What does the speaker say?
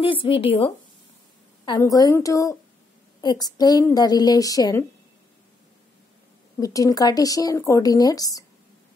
In this video, I am going to explain the relation between Cartesian coordinates.